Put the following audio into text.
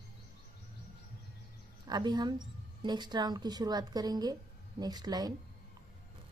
अभी हम next round की शुरुआत करेंगे, नेक्स्ट लाइन।